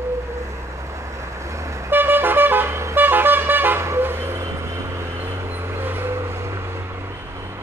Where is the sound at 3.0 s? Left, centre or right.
Right.